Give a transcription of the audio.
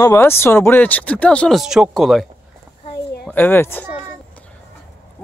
Bas, sonra buraya çıktıktan sonrası çok kolay. Hayır. Evet.